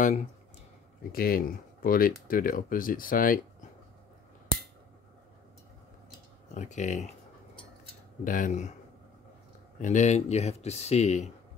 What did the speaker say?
Again, pull it to the opposite side. Okay, done. And then you have to see.